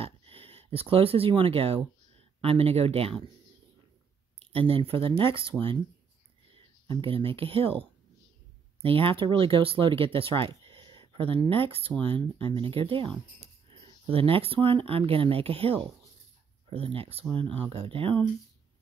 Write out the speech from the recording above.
As close as you want to go, I'm going to go down. And then for the next one, I'm going to make a hill. Now you have to really go slow to get this right. For the next one, I'm going to go down. For the next one, I'm going to make a hill. For the next one, I'll go down.